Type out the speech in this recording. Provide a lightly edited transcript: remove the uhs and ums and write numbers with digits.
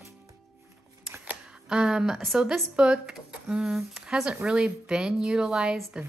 So this book hasn't really been utilized